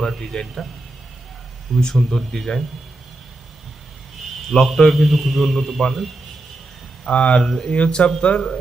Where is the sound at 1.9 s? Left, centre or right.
Centre.